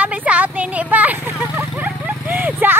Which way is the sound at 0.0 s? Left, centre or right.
Right.